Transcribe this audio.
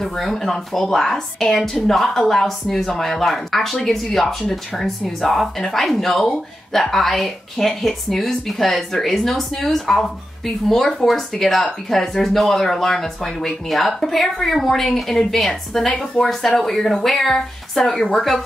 The room and on full blast, and to not allow snooze on my alarm. Actually gives you the option to turn snooze off, and if I know that I can't hit snooze because there is no snooze, I'll be more forced to get up because there's no other alarm that's going to wake me up. Prepare for your morning in advance. So the night before, set out what you're gonna wear, set out your workout.